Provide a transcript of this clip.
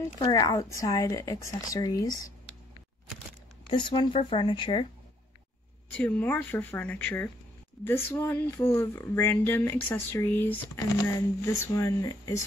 For outside accessories. This one for furniture. Two more for furniture. This one full of random accessories, and then this one is